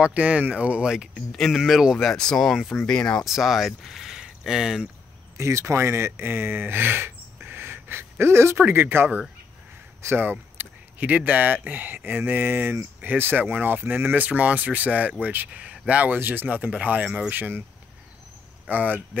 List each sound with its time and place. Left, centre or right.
0.0 s speech: right
1.1 s speech: centre
1.6 s speech: centre
2.1 s speech: centre
2.5 s speech: centre
2.9 s speech: centre
3.3 s speech: centre
5.4 s speech: right; by 17.4 s centre
17.4 s speech: right
18.7 s speech: right